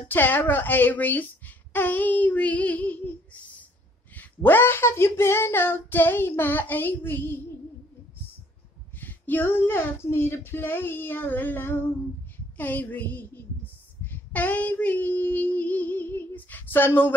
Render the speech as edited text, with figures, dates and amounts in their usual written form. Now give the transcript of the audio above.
Tarot, Aries. Aries. Where have you been all day, my Aries? You left me to play all alone, Aries. Aries. Sun, Moon,